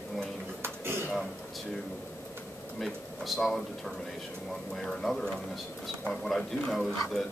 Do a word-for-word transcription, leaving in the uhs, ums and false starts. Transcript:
Glean um, to make a solid determination one way or another on this at this point. What I do know is that